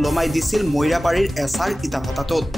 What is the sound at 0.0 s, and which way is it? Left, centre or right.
A man's voice, centre.